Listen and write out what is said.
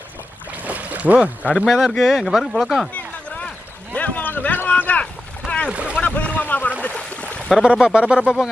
ஓ, கடுமையாக தான் இருக்கு. இங்கே பாருங்க புழக்கம். வேகமா வாங்க, வேகமா வாங்க. இப்படி போனா போயிருவாமா பறந்து. பரபரப்பா பரபரப்பா போங்க.